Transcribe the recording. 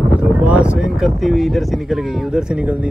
तो ball swing करती हुई इधर से निकल गई, उधर से निकलनी।